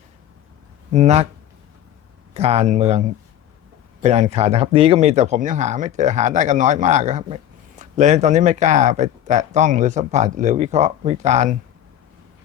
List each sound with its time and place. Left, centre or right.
0.9 s speech: centre
2.3 s speech: centre
4.0 s speech: centre